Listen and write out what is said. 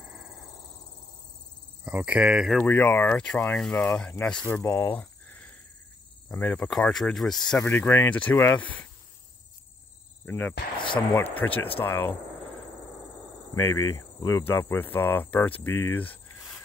Okay, here we are trying the Nessler ball. I made up a cartridge with 70 grains of 2F in a somewhat Pritchett style, maybe lubed up with Burt's Bees.